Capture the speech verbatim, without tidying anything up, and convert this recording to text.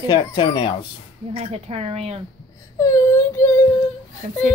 Cut toenails. You have to turn around. Consider.